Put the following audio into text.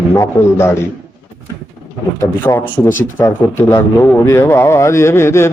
নকল দাড়ি। লোকটা বিকট সুরে চিৎকার করতে লাগলো, ওরে বাবা রে, মেরে।